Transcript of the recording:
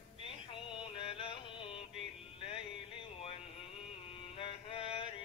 يسبحون له بالليل والنهار.